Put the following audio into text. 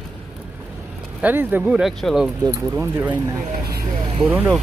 That is the good actual of the Burundi right now. Burundi.